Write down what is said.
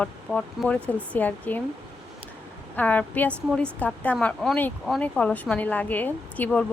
পট করে ফেলছি আর কি। আর পেঁয়াজ মরিচ কাটতে আমার অনেক অনেক অলসমানি লাগে, কি বলবো।